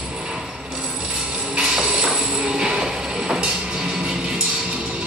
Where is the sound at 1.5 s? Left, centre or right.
Right.